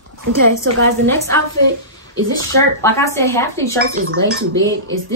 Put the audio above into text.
Okay, so guys, the next outfit is this shirt. Like I said, half these shirts is way too big.